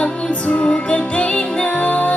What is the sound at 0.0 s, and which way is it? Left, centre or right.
Music, left.